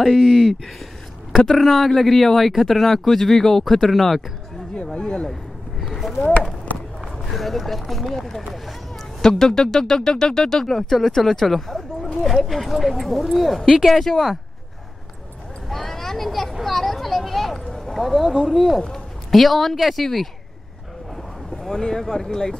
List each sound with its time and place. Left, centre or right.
0.0 s speech: centre
4.9 s speech: left
5.3 s a sound: centre
7.3 s speech: centre
15.7 s speech: centre
17.6 s a sound: centre
17.9 s speech: centre
21.5 s speech: centre